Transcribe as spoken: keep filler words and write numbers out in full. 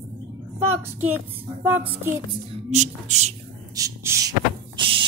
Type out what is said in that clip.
Fox Kids, Fox Kids.